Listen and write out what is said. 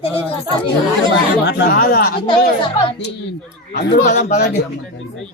అందరూ పదం పదండి.